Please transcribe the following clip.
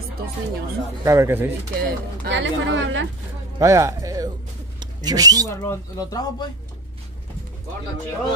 Dos niños. A ver que sí. Ya le fueron a hablar. Vaya. ¿Y lo trajo, pues?